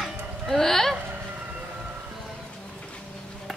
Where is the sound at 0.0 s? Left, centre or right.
Centre.